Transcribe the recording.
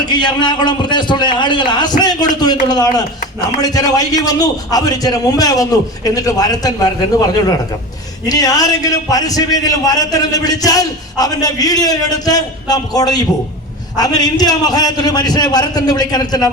എറണാകുളം പ്രദേശത്തുള്ള ആളുകൾ ആശ്രയം കൊടുത്തു എന്നുള്ളതാണ്. നമ്മൾ ചില വൈകി വന്നു, അവർ ചില മുമ്പേ വന്നു. എന്നിട്ട് വരത്തൻ വരത്തൻ എന്ന് പറഞ്ഞുകൊണ്ട് നടക്കും. ഇനി ആരെങ്കിലും പരസ്യവേദിയിൽ വരത്തൻ എന്ന് വിളിച്ചാൽ അവന്റെ വീഡിയോ എടുത്ത് നാം കോടതിയിൽ പോകും. അങ്ങനെ ഇന്ത്യ മഹാരാജ്യത്തിലെ മനുഷ്യനെ വരത്തൻ എന്ന് വിളിക്കാൻ.